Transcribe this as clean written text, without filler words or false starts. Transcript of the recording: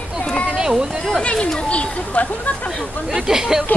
그러더니 오늘은 선생님 여기 있을 거야. 솜사탕 줄 건데. 이렇게.